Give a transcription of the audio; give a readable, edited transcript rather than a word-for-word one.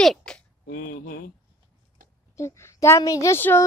Thick. Mm-hmm. That means this.